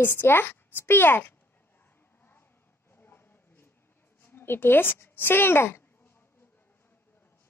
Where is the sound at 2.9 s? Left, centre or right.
Left.